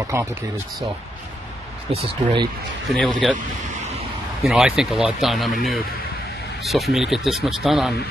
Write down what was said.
Complicated. So this is great. Been able to get, you know, I think a lot done. I'm a noob. So for me to get this much done, I'm